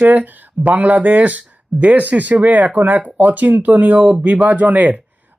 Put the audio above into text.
বাংলাদেশ দেশ হিসেবে এখন এক অচিন্তনীয় বিভাজনের।